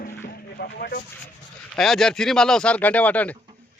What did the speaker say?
అయ్యా జర తిని మళ్ళీ ఒకసారి గంట పట్టండి.